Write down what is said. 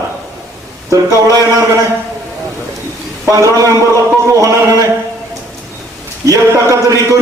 तर कवळा येणार का नाही? 15 नोव्हेंबरला पक्व होणार का नाही? 1% तर रिकव्हरी.